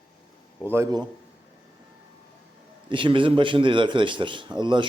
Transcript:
Olay bu. İşimizin başındayız arkadaşlar. Allah.